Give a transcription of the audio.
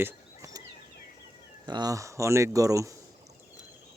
অনেক গরম।